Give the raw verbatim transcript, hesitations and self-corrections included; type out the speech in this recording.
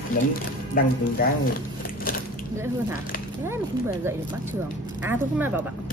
Nấm đăng từng cái rồi. Dễ hơn hả? Thế mà không về dạy được bác Trường. À thôi, hôm nay bảo bạn.